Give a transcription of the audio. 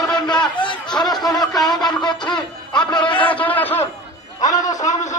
না, সমস্ত লোককে আহ্বান করছি, আপনারা এখানে চলে আসুন। আমাদের সাউন্ড।